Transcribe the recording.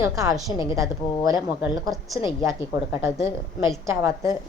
നിങ്ങൾക്ക് ആവശ്യമുണ്ടെങ്കിൽ അതുപോലെ മുകളിൽ കുറച്ച് നെയ്യാക്കി കൊടുക്കട്ടോ. ഇത് മെൽറ്റാവാത്ത.